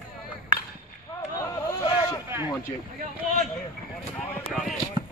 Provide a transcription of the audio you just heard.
Come on, Jake. I got one.